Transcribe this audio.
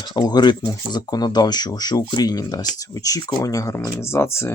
Алгоритму законодавчого, що Україні дасть? Очікування, гармонізація.